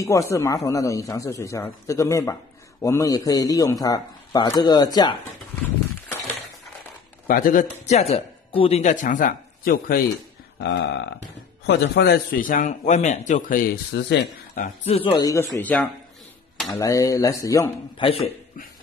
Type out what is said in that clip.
挂式马桶那种隐藏式水箱，这个面板我们也可以利用它，把这个架子固定在墙上，就可以或者放在水箱外面，就可以实现制作一个水箱来使用排水。